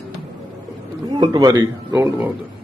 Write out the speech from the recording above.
Don't worry, don't bother.